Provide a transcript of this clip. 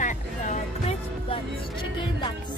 That's crisp, that's chicken, that's